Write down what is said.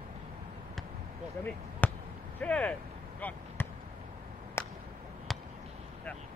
Go, Sammy. Check. Gone. Yeah.